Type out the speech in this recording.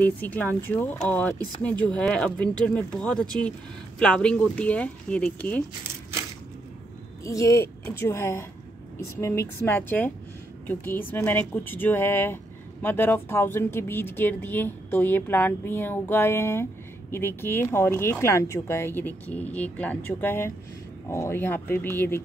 देसी क्लांचो, और इसमें जो है अब विंटर में बहुत अच्छी फ्लावरिंग होती है। ये देखिए, ये जो है इसमें मिक्स मैच है, क्योंकि इसमें मैंने कुछ जो है mother of thousand के बीज गिर दिए, तो ये प्लांट भी हैं, उगाए हैं। ये देखिए, और ये क्लांचो का है, ये देखिए ये क्लांचो का है। और यहाँ पे भी ये देखिए।